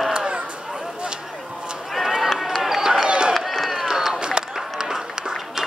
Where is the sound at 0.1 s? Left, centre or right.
Right.